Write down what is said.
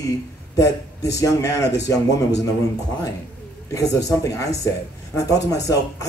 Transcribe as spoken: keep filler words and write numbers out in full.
That this young man or this young woman was in the room crying because of something I said. And I thought to myself, I